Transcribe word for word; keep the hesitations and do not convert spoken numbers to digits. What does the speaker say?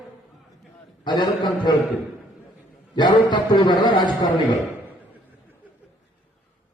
ಅದೆದಕ್ಕಂತ ಹೇಳ್ತೀನಿ, ಯಾರೂ ತಪ್ಪು ತಿಳಿಬಾರದ ರಾಜಕಾರಣಿಗಳು.